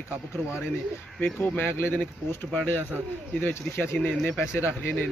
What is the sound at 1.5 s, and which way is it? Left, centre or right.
A man's voice, left.